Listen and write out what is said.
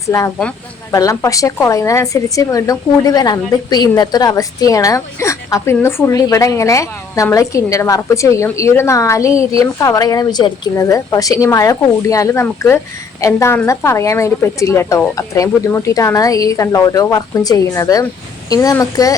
മനസ്സിലാകും. വെള്ളം പക്ഷെ കുറയുന്നതനുസരിച്ച് വീണ്ടും കൂടി വരാം. ഇതിപ്പോൾ ഇന്നത്തെ ഒരു അവസ്ഥയാണ്. അപ്പം ഇന്ന് ഫുള്ള് ഇവിടെ ഇങ്ങനെ നമ്മൾ കിൻഡൽ വാർപ്പ് ചെയ്യും. ഈ ഒരു 4 ഏരിയയും കവർ ചെയ്യാൻ വിചാരിക്കുന്നത്. പക്ഷെ ഇനി മഴ കൂടിയാൽ നമുക്ക് എന്താണെന്ന് പറയാൻ വേണ്ടി പറ്റില്ല കേട്ടോ. അത്രയും ബുദ്ധിമുട്ടിയിട്ടാണ് ഈ കണ്ടില്ല ഓരോ വർക്കും ചെയ്യുന്നത്. ഇനി നമുക്ക്